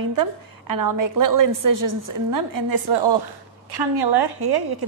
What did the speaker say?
Them, and I'll make little incisions in them in this little cannula here. You can